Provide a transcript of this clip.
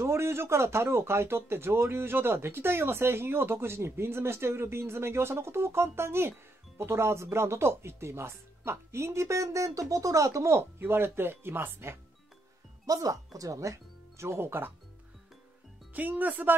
蒸留所から樽を買い取って蒸留所ではできないような製品を独自に瓶詰めして売る瓶詰め業者のことを簡単にボトラーズブランドと言っています。 Independent bottler とも言われていますね。まずはこちらのね、情報から。キングスバ